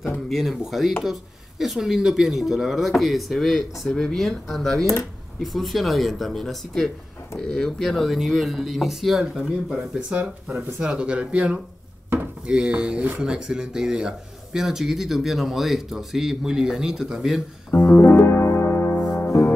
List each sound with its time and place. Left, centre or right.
0.3 s speech: centre
9.9 s speech: centre
17.8 s piano: left